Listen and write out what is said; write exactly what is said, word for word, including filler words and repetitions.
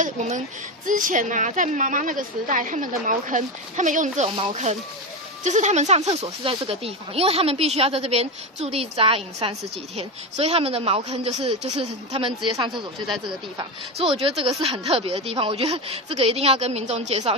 我们之前呢、啊，在妈妈那个时代，他们的茅坑，他们用这种茅坑，就是他们上厕所是在这个地方，因为他们必须要在这边驻地扎营三十几天，所以他们的茅坑就是就是他们直接上厕所就在这个地方。所以我觉得这个是很特别的地方，我觉得这个一定要跟民众介绍。